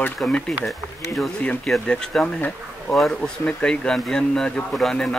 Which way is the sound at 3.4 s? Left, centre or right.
Centre.